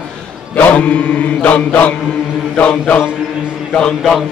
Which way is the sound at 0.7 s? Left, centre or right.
Left.